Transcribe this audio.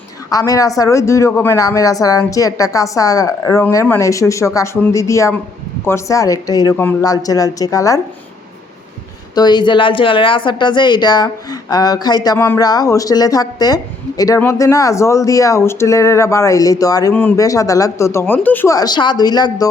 আমের আচার ওই দুই রকমের আমের আচার আনছি, একটা কাঁচা রঙের মানে শস্য কাসুন্দি দিয়া করছে, আর একটা এরকম লালচে লালচে কালার। তো এই যে লালচে কালারের আচারটা যে এটা খাইতাম আমরা হোস্টেলে থাকতে, এটার মধ্যে না জল দিয়া হোস্টেলের এরা বাড়াইলে তো আর এমন বেশ আদা লাগতো, তখন তো স্বাদ হই লাগতো।